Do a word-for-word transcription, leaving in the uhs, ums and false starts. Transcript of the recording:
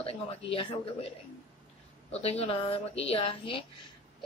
No tengo maquillaje porque miren, no tengo nada de maquillaje.